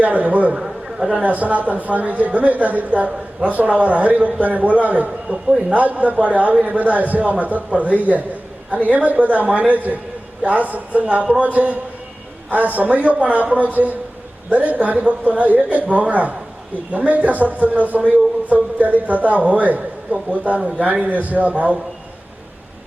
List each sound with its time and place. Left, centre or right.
0.0 s speech: right
0.5 s a man's voice: centre
1.2 s a man's voice: right
11.0 s a man's voice: centre